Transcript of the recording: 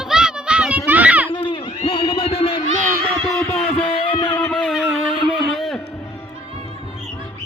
ลูกนี้หวานเข้าไปเต็มเลย1-0นะครับโอ้โหลูกนี้